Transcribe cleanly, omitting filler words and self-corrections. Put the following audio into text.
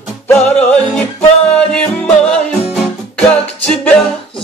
Порой не понимаю, как тебя.